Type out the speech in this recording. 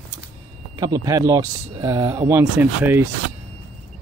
A couple of padlocks, a 1 cent piece.